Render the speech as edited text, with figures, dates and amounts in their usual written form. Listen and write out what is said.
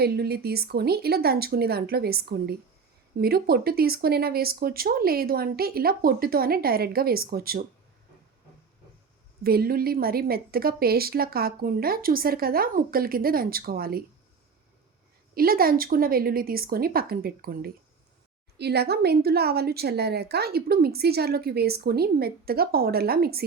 వెల్లుల్లి తీసుకొని ఇలా దంచుకుని దాంట్లో వేసుకోండి. మీరు పొట్టు తీసుకొనైనా వేసుకోవచ్చు, లేదు అంటే ఇలా పొట్టుతో అనే డైరెక్ట్గా వేసుకోవచ్చు. వెల్లుల్లి మరీ మెత్తగా పేస్ట్లా కాకుండా చూసారు కదా, ముక్కల కింద దంచుకోవాలి. ఇలా దంచుకున్న వెల్లుల్లి తీసుకొని పక్కన పెట్టుకోండి. ఇలాగా మెంతులు ఆవాలు చల్లారాక ఇప్పుడు మిక్సీ జార్లోకి వేసుకొని మెత్తగా పౌడర్లా మిక్సీ.